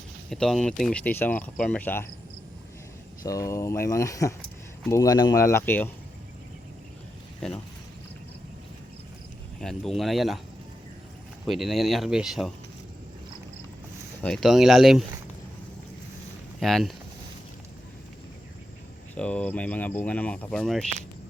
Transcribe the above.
Ito ang ating mistisa, mga ka-farmers ah. So may mga bunga ng malalaki oh. Yan oh. Yan, bunga na yan ah. Pwede na yan i-harvest oh. So ito ang ilalim. Yan. So may mga bunga na, mga ka-farmers.